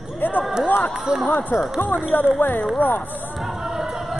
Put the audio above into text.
And the block from Hunter. Going the other way, Ross.